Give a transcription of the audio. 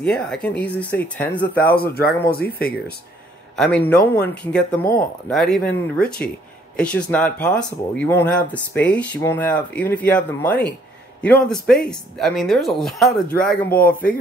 Yeah, I can easily say tens of thousands of Dragon Ball Z figures. I mean, no one can get them all. Not even Richie. It's just not possible. You won't have the space. You won't have, even if you have the money, you don't have the space. I mean, there's a lot of Dragon Ball figures.